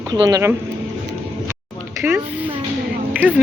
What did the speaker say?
Kullanırım. Kız. Kız.